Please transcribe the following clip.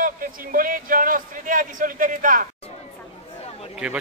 Che simboleggia la nostra idea di solidarietà.